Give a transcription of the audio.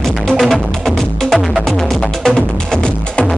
(no speech)